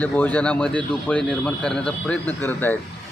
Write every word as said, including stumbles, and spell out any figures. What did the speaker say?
बहुजनामध्ये दुफळी निर्माण करण्याचा प्रयत्न करत आहेत.